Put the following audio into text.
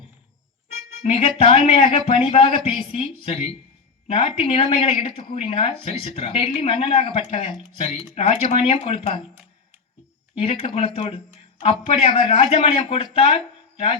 மிக தாழ்மையாக பணிவாக பேசி சரி. நாட்டின் நிலைமைகளை எடுத்து கூறினால் சரி சித்ரா. டெல்லி மன்னனாகப்பட்டவர் சரி. ராஜமானியம் கொடுப்பார் இருக்க குணத்தோடு. அப்படி அவர் ராஜமானியம் கொடுத்தால்.